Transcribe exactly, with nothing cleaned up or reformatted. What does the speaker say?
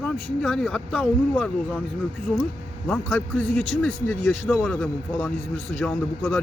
Adam şimdi hani hatta Onur vardı o zaman bizim Öküz Onur. Lan kalp krizi geçirmesin dedi. Yaşı da var adamın falan, İzmir sıcağında bu kadar.